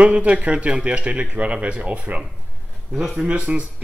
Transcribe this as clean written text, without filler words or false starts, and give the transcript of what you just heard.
Würde, könnt ihr an der Stelle klarerweise aufhören. Das heißt, wir müssen